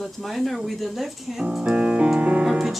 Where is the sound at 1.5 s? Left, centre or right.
Right.